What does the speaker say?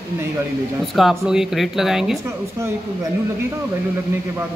नई गाड़ी ले जाएं। उसका आप लोग एक रेट लगाएंगे? उसका एक वैल्यू लगेगा, वैल्यू लगने के बाद।